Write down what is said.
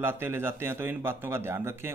लाते ले जाते हैं, तो इन बातों का ध्यान रखें।